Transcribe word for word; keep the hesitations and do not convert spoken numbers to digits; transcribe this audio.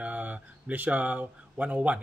Uh, Malaysia one oh one.